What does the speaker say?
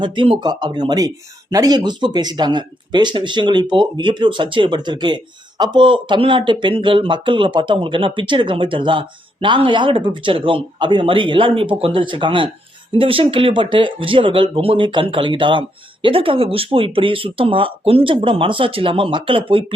திமுக அப்படிங்கிற மாதிரி நடிகை குஷ்பு பேசிட்டாங்க. பேசின விஷயங்கள் இப்போ மிகப்பெரிய ஒரு சர்ச்சை ஏற்படுத்திருக்கு. அப்போ தமிழ்நாட்டு பெண்கள் மக்களை பார்த்தா உங்களுக்கு என்ன பிச்சை எடுக்கிற மாதிரி தெரியுதா? நாங்க யார்கிட்ட போய் பிச்சை எடுக்கிறோம் அப்படிங்கிற மாதிரி எல்லாருமே இப்போ கொந்தளிச்சிருக்காங்க. இந்த விஷயம் கேள்விப்பட்டு விஜய் அவர்கள் ரொம்பவுமே கண் கலங்கிட்டாராம். எதற்காக குஷ்பு இப்படி சுத்தமா கொஞ்சம் கூட மனசாட்சி இல்லாம மக்களை போய்